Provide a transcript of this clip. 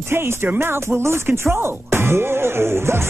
Taste, your mouth will lose control. Whoa, that's